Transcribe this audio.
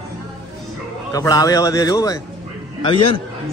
કપડા આવે આવા દેજો ભાઈ, આવી જાય ને.